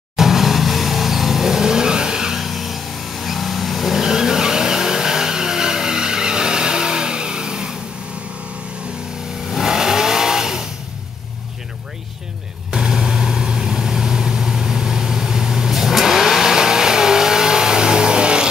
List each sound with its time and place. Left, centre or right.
0.1 s vehicle: centre
9.5 s vehicle: centre
12.7 s vehicle: centre